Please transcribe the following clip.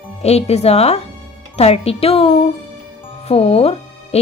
8 is 32. 4.